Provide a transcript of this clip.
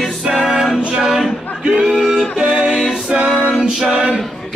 Sunshine, good day, sunshine.